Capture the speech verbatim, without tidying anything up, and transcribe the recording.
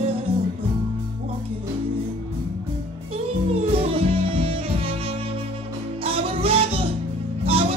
Walking. Ooh, I would rather, I would.